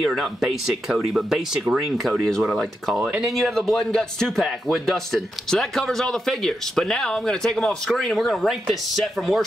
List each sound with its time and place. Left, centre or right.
0.0 s speech: centre